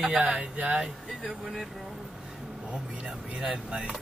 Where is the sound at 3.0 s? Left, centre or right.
Centre.